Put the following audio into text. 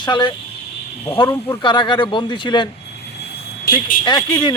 সালে বহরমপুর কারাগারে বন্দী ছিলেন। ঠিক একই দিন।